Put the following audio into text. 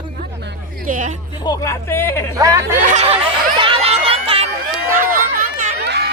แก 16ลาเต้ ลาเต้ จ้าเรากันจ้าเรากัน